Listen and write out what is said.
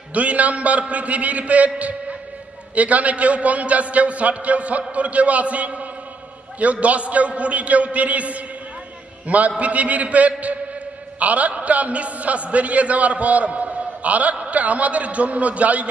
2 number পৃথিবীর পেট, এখানে কেউ 50, কেউ 60, কেউ 70, কেউ 80, কেউ 10, কেউ 20, কেউ 30। মা পৃথিবীর পেট। আর একটা নিঃশ্বাস বেরিয়ে যাওয়ার পর আর একটা আমাদের জন্য জায়গা।